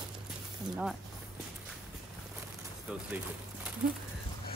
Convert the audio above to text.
I'm not. Still sleeping.